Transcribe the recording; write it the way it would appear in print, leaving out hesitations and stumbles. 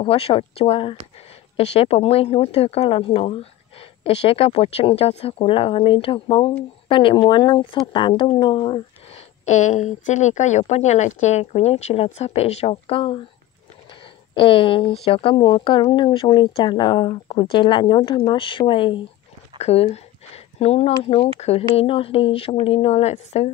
Huab saum cua, es seb puas muaj ib hnub twg koj los hnov, es seb koj puas tseem nco txog kuv lawm os me nraug Hmoob. Koj niam mus ua neej txog tav ntuj no, es txij li koj yuav poj niam lawm ces kuv yeej tsis los txog pem zos koj. Es xyov koj mus ua koj lub neej zoo li cas lawm, kuv ces lam nyob nrog mab sua khwv hnub noj hnub, khwv hli noj hli zoo li no lawm xwb.